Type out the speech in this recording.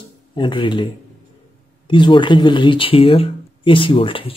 and relay. This voltage will reach here, AC voltage.